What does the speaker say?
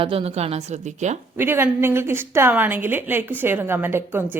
അതൊന്ന് കാണാൻ ശ്രദ്ധിക്കുക. വീഡിയോ കണ്ടിട്ട് നിങ്ങൾക്ക് ഇഷ്ടമാണെങ്കിൽ ലൈക്ക്, ഷെയറും കമന്റൊക്കെ ഒന്ന്.